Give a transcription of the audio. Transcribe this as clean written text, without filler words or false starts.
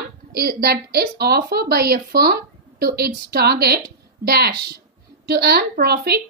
That is offered by a firm to its target dash to earn profit.